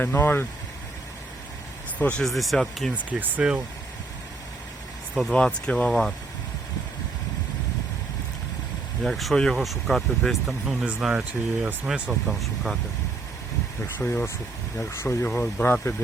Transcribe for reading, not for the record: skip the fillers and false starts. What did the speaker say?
0, 160 кінських сил, 120 кВт. Якщо його шукати десь там, ну, не знаю, чи є смисл там шукати. Якщо його брати.